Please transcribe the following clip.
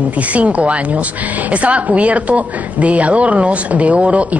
25 años, estaba cubierto de adornos de oro y